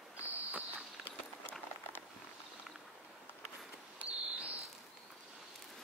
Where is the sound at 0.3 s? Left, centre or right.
Right.